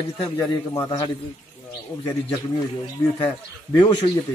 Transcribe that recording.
जित्थै बेचारी इक माता साढ़ी, ओह् बेचारी जख्मी होई दी, ओह् बी उत्थै बेहोश होइयै पेई।